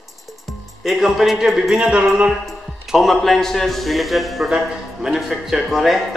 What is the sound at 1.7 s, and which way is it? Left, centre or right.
Speech, centre.